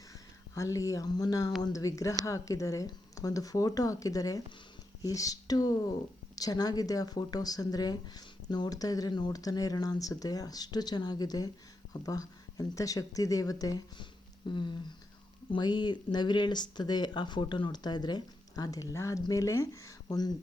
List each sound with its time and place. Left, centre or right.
0.5 s speech: centre